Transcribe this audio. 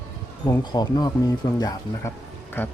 วงขอบนอกมีเฟืองหยาบนะครับครับ